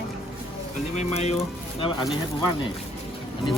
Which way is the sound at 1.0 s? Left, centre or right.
Left.